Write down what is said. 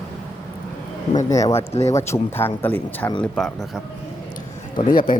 ไม่แน่ว่าเรียกว่าชุมทางตลิ่งชันหรือเปล่านะครับ ตัวนี้จะเป็น